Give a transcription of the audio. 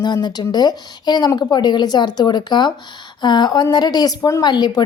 വന്നിട്ടുണ്ട്. ഇനി നമുക്ക് പൊടികൾ ചേർത്ത് കൊടുക്കാം. 1.5 ടീസ്പൂൺ മല്ലിപ്പൊടി.